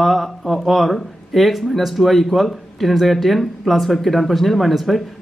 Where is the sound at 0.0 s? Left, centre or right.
Centre.